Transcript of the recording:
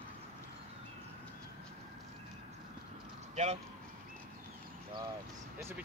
Yellow. Nice. This will be.